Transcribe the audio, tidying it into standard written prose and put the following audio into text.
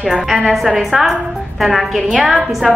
And as a result, dan akhirnya bisa.